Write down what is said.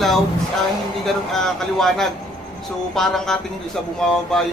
Ilaw, hindi ganun kaliwanag. So parang cutting isa bumababa.